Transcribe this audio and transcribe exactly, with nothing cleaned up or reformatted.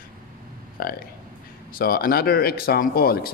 Okay. So another example.